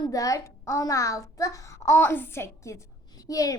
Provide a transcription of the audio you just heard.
14, 16, 18, 20.